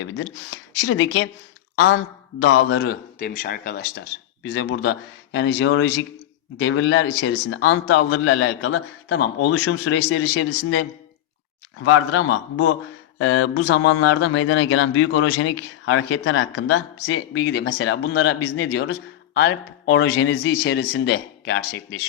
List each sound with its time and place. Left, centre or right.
0.0 s a man's voice: left
20.7 s speech: left